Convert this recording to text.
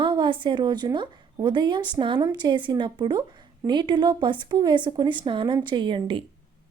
అమావాస్య రోజున ఉదయం స్నానం చేసినప్పుడు నీటిలో పసుపు వేసుకుని స్నానం చేయండి.